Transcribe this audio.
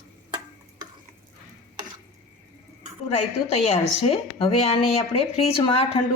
રાયતું તૈયાર છે. હવે આને આપણે ફ્રીજમાં ઠંડુ.